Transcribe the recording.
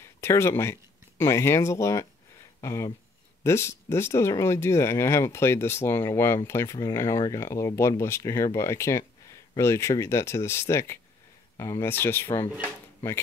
Tears up my hands a lot. This doesn't really do that. I mean, I haven't played this long in a while. I've been playing for about an hour. I got a little blood blister here, but I can't really attribute that to the stick. That's just from my